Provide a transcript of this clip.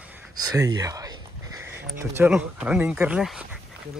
सही है भाई, तो चलो रनिंग कर ले।